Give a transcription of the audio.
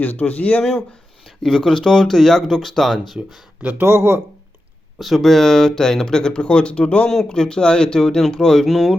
Із роз'ємів і використовувати як док-станцію. Для того, щоб наприклад, приходите додому, включаєте один провід.